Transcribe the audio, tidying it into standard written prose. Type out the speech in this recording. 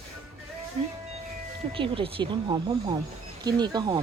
เมื่อกี้ผู้ใดฉีดน้ำหอมหอมหอมกินนี่ก็หอม